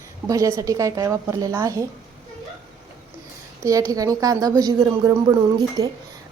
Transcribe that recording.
भज्यासाठी काय काय वापरलेलं आहे. तर या ठिकाणी कांदा भजी गरम गरम बनवून घेते.